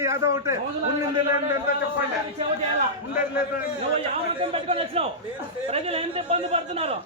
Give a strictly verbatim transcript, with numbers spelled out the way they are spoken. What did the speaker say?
ఏదో ఒకటి ఉండింది లేనిది ఎంత చెప్పండి. సేవ చేయాలా? ఉండేది లేదు. నువ్వు యామకం పెట్టుకొని వచ్చినావు, ప్రజలు ఎంత ఇబ్బంది పడుతున్నారు.